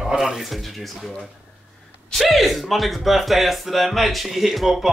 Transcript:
I don't need to introduce him, do I? Jesus, my nigga's birthday yesterday. Make sure you hit him up.